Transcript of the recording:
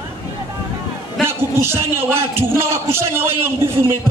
Na kukusanya watu, unawakusanya wewe, hiyo nguvu.